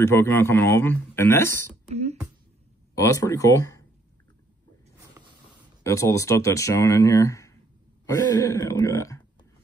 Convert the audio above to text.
Pokemon coming all of them. And this? Mm-hmm. Well, that's pretty cool. That's all the stuff that's shown in here. Oh, yeah, look at that.